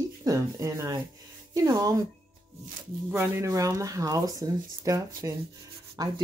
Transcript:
Them. And I, you know, I'm running around the house and stuff, and I